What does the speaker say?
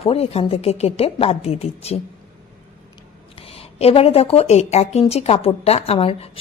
এখান থেকে কেটে বাদ দিয়ে দিচ্ছি। এবারে দেখো এই 1 ইঞ্চি কাপড়টা আমার।